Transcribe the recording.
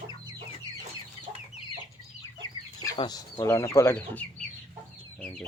As, wala na pala guys. Ayan guys.